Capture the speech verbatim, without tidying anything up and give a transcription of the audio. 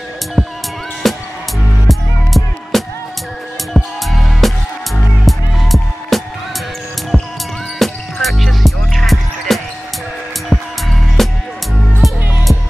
Purchase your tracks today.